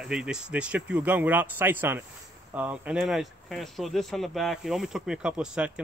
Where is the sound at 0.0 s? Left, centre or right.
Centre.